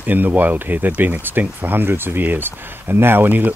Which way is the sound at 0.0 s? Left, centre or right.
Right.